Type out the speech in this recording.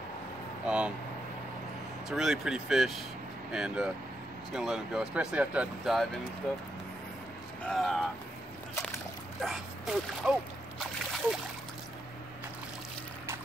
It's a really pretty fish, and I'm just gonna let him go, especially after I have to dive in and stuff. Oh! Oh!